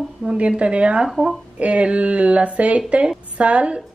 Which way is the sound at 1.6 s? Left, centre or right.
Right.